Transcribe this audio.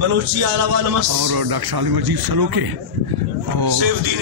بلوچی حال احوال مس۔ اور ڈاکٹر عالم عجیب سلوک ءِ۔ اور